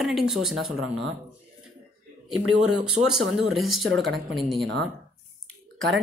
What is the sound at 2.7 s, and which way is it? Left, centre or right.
Speech, right.